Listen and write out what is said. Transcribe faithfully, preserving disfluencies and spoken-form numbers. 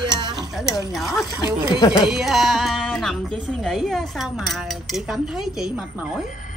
Ở đường nhỏ. Nhiều khi chị à, nằm chị suy nghĩ sao mà chị cảm thấy chị mệt mỏi.